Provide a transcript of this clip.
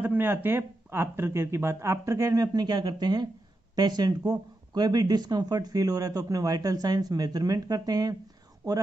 अपने आते हैं आफ्टर केयर की बात। आफ्टर केयर में अपने क्या करते हैं, पेशेंट को कोई भी डिस्कम्फर्ट फील हो रहा है तो अपने vital science measurement करते हैं और।